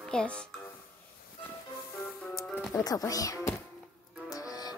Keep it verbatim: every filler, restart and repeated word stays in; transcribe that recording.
Yes. Let me come over here.